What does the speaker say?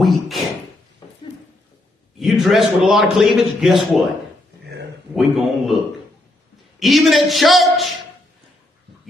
Weak. You dress with a lot of cleavage, guess what? Yeah. We gonna look. Even at church.